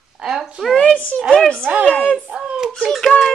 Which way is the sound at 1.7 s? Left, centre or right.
Right.